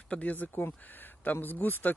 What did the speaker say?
Под языком там сгусток.